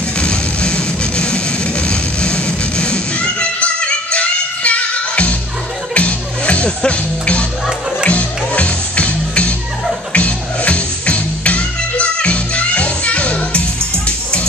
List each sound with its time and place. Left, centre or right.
0.2 s music: centre